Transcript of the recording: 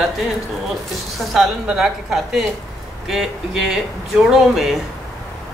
जाते हैं तो इसका सालन बना के खाते हैं कि ये जोड़ों में।